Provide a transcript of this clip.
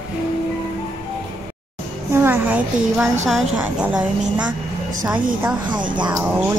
因為喺 D1 商場嘅裏面啦，所以都係有。